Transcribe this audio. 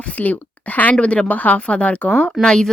Sleeve hand வந்து ரொம்ப ஹாஃபாக தான் இருக்கும். நான் இது.